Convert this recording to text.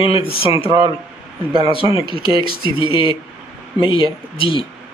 قيمة السنترال الباناسونيك KXTDA 100D.